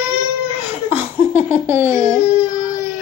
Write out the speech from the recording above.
Oh.